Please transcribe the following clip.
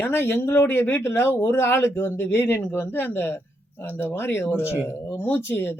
ஏன்னா எங்களுடைய வீட்டில் ஒரு ஆளுக்கு வந்து வீரியனுக்கு வந்து அந்த அந்த மாதிரி ஒரு மூச்சு.